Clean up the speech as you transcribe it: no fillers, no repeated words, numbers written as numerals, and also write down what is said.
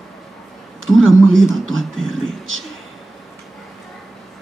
Tu rămâi la toate rece.